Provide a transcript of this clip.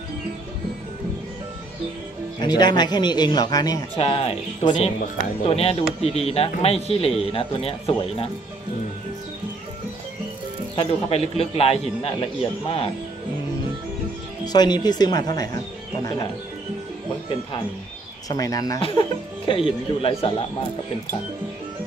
อันนี้ได้มาแค่นี้เองเหรอคะเนี่ย ใช่ ตัวนี้ ส่งมาขายหมด ตัวเนี้ยดูดีๆนะ ไม่ขี้เหร่นะ ตัวเนี้ยสวยนะ อืม ถ้าดูเข้าไปลึกๆลายหินน่ะละเอียดมาก อืมสร้อยนี้พี่ซื้อมาเท่าไหร่ฮะตอนนั้น ขนาดโอ้ยเป็นพัน สมัยนั้นนะ แค่หินดูไร้สาระมากก็เป็นพัน